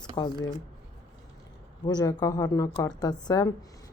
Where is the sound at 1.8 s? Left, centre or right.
Centre.